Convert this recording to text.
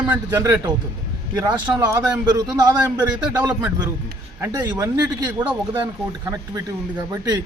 Generate అవుతుంది. ఈ రాష్ట్రంలో ఆదాయం పెరుగుతుంది, ఆదాయం పెరిగితే డెవలప్మెంట్ పెరుగుతుంది. అంటే ఇవన్నిటికీ కూడా ఒకదానికొకటి కనెక్టివిటీ ఉంది కాబట్టి.